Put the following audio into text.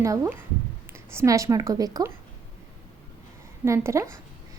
ನಾವು ಸ್ಮ್ಯಾಶ್ ಮಾಡ್ಕೋಬೇಕು. ನಂತರ.